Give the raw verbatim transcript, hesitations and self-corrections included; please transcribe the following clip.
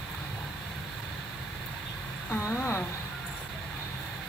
อืม